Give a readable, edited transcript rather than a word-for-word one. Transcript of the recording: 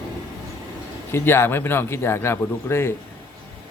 คิดอยากไหมพี่น้องคิดอยากลาบปลาดุกเลย